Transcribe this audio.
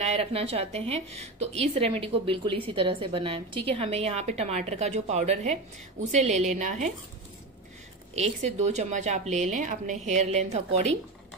बनाए रखना चाहते हैं तो इस रेमेडी को बिल्कुल इसी तरह से बनाएं, ठीक है। हमें यहाँ पे टमाटर का जो पाउडर है उसे ले लेना है। 1 से 2 चम्मच आप ले लें अपने hair length according.